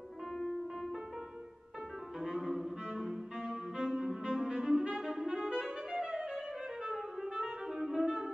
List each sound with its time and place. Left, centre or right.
0.4 s music: centre
2.1 s music: centre
5.3 s clarinet: centre
6.9 s music: centre